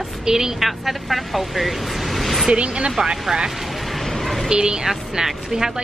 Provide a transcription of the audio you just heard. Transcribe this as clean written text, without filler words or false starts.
Eating outside the front of Whole Foods, sitting in the bike rack, eating our snacks. We had